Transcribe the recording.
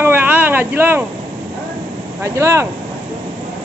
WA ngajleng. Ngajleng.